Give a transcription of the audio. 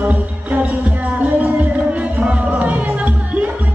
เราจึงจะไม่เหลือทอง